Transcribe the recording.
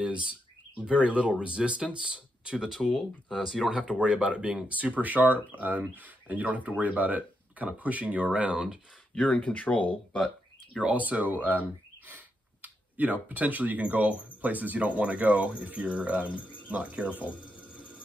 Is very little resistance to the tool, so you don't have to worry about it being super sharp, and you don't have to worry about it kind of pushing you around. You're in control, but you're also, you know, potentially you can go places you don't want to go if you're not careful.